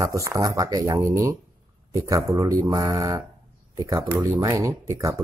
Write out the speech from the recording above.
1,5 pakai yang ini, 35 35 ini 35.